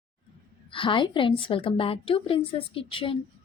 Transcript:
Hi friends, welcome back to Princess Kitchen.